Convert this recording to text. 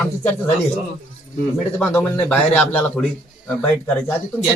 आमची चर्चा झाली आहे. मीडियाचे बांधव म्हणजे बाहेर आहे, आपल्याला थोडी बाईट करायची आधी तुमच्या.